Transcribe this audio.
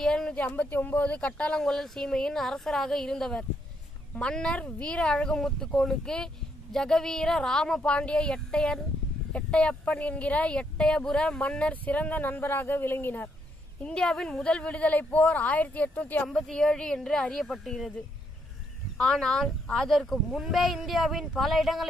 1759 கட்டாலங்குளம் சீமையின் அரசராக இருந்தவர். மன்னர் வீர அழகுமுத்துக்கோனுக்கு ஜெகவீர ராமபாண்டிய எட்டையப்பன் என்கிற எட்டயபுர மன்னர் சிறந்த நண்பராக விளங்கினார். இந்தியாவின் முதல் விடுதலை போர் 1857 என்று அறியப்படுகிறது. ஆனால் அதற்கு முன்பே இந்தியாவின் பல இடங்களில்.